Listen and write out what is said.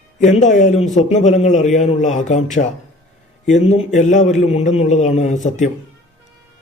എന്തായാലും സ്വപ്നഫലങ്ങൾ അറിയാനുള്ള ആകാംക്ഷ എന്നും എല്ലാവരിലും ഉണ്ടെന്നുള്ളതാണ് സത്യം.